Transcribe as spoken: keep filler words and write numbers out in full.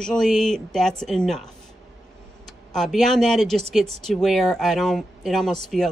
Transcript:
Usually that's enough. Uh, beyond that, it just gets to where I don't, it almost feels